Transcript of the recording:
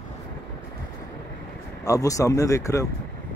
आप वो सामने देख रहे हो।